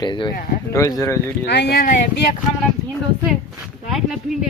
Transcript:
રોજ રોજ વિડીયો. અહીંયા બે ખામણા ભીંડો છે, તો આટલા ભીંડે.